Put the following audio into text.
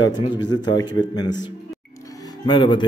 Hayatınız bizi takip etmeniz. Merhaba.